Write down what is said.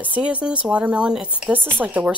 See, isn't this watermelon? This is like the worst.